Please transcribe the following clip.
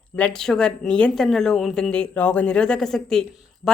Blood sugar నియంత్రణలో ఉంటుంది. రోగనిరోధక శక్తి.